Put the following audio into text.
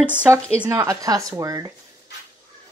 Suck is not a cuss word.